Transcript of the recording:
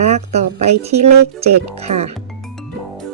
ลากต่อไปที่เลข 7 ค่ะ